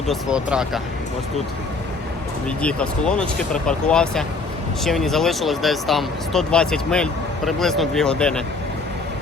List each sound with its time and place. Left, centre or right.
0.1 s speech: centre
2.6 s speech: centre